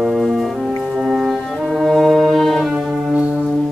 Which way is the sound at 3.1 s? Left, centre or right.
Centre.